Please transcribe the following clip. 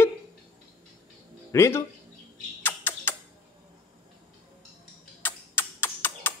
Lindo.